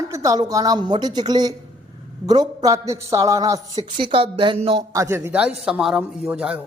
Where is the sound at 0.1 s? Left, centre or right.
Centre.